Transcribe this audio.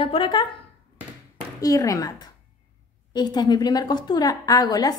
Por acá y remato. Esta es mi primera costura, hago la